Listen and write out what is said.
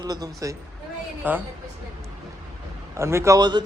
तुमचं हा, आणि मी कवाच.